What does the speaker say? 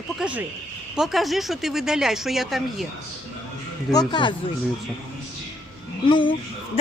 Покажи. Покажи, що ти видаляєш, що я там є. Дивіться, Показуй. Дивіться. Ну,